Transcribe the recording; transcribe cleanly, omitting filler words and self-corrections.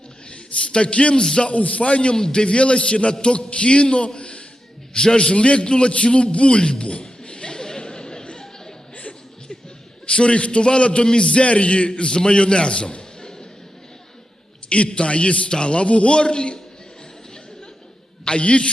З таким зауфанням дивилася на то кіно, що аж лигнула цілу бульбу, що рихтувала до мізерії з майонезом. І та їй стала в горлі. А їй